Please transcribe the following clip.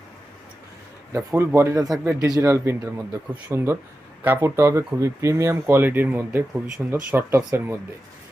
এটা ফুল বডিটা থাকবে ডিজিটাল প্রিন্টের মধ্যে, খুব সুন্দর। কাপড়টা হবে খুবই প্রিমিয়াম কোয়ালিটির মধ্যে, খুবই সুন্দর শর্ট টপসের মধ্যে।